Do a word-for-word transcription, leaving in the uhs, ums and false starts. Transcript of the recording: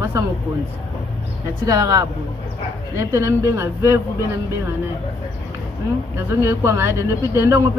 Mwasa mokonzi natikalaka boye, nayebi te namibenga veuve be namibenga naye. Nazongi ekwanga ya dendo, et puis dendo yango.